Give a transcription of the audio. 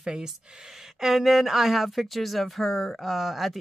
Face. And then I have pictures of her at the